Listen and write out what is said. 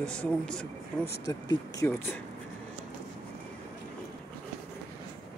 Солнце просто пекет.